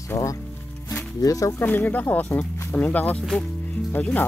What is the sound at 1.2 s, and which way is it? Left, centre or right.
Speech, left.